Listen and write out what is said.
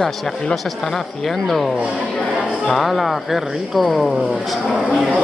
Si aquí los están haciendo. ¡Hala, qué ricos!